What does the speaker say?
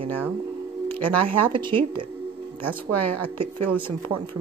You know? And I have achieved it. That's why I feel it's important for